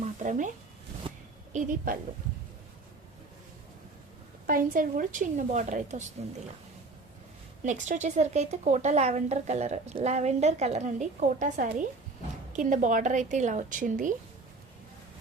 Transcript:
మాత్రమే. ఇది పళ్ళు. పైన సైడ్ కూడా చిన్న బార్డర్ అయితే వస్తుంది ఇలా. నెక్స్ట్ వచ్చేసరికి అయితే quota lavender colour అండి. కోటా శారీ, కింద బార్డర్ అయితే ఇలా వచ్చింది.